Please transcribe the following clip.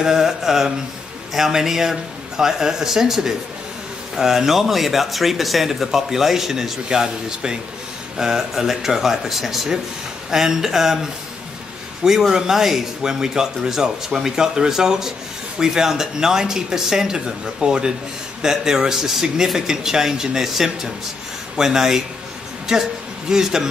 How many are sensitive? Normally about 3% of the population is regarded as being electrohypersensitive, and we were amazed when we got the results. When we got the results, we found that 90% of them reported that there was a significant change in their symptoms when they just used a